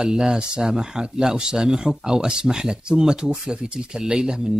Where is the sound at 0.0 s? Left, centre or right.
Centre.